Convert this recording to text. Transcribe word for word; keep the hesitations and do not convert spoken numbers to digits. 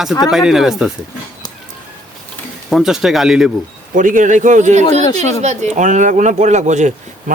আছে তো পাইরে না ব্যস্ত আছে। পঞ্চাশ টাকা আলি লেবু। পরে করে রাখো যে অনেক লাগবো না, পরে লাগবো যে।